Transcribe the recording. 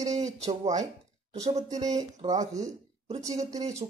செவ்வாய், ரிஷபத்திலே ராகு, விருச்சிகத்திலே.